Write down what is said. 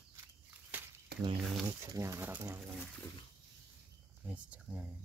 Nah, ini jejaknya, keraknya yang ini jejaknya.